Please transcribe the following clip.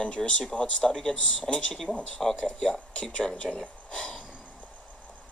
And you're a super hot stud who gets any chick he wants. Okay, yeah. Keep dreaming, Junior.